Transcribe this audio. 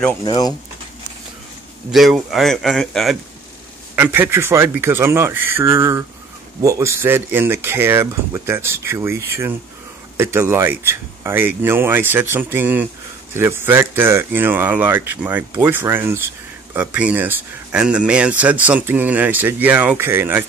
Don't know. I'm petrified because I'm not sure what was said in the cab with that situation at the light. I know I said something to the effect that, you know, I liked my boyfriend's penis, and the man said something, and I said, yeah, okay, and I